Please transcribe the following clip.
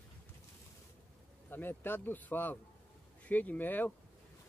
A metade dos favos cheio de mel.